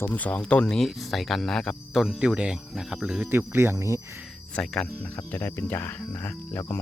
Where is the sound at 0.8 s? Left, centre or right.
Centre.